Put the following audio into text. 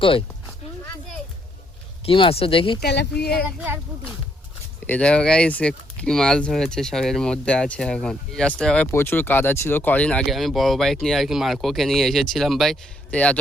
কই কি মাছ তো দেখি। তেলাপিয়া আর পুঁটি। এ দেখো গাইস, কি মাছ ধরেছে, সব এর মধ্যে আছে এখন। এই রাস্তায় আবার প্রচুর কাদা ছিল। কদিন আগে আমি বড় বাইক নিয়ে আর কি মার্কোকে নিয়ে এসেছিলাম ভাই, তো এত।